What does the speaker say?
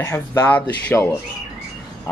نحف بعد ال shower.